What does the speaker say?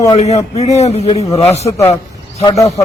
والیاں پیڑھیاں دی جیہڑی وراثت آ، ساڈا۔